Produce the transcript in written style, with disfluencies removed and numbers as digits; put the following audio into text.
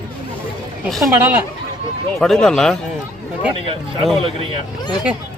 మొత్తం పడాలా? పడిందన్నా. Okay. Okay.